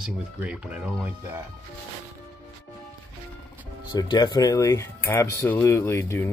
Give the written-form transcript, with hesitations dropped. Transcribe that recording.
With grape, and I don't like that. So definitely, absolutely do